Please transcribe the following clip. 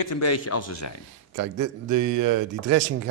Een beetje als ze zijn. Kijk, die dressing.